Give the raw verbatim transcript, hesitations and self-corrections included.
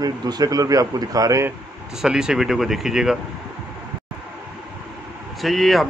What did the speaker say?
दूसरे कलर भी आपको दिखा रहे हैं, तसल्ली से वीडियो को देखीजिएगा। अच्छा, ये हम।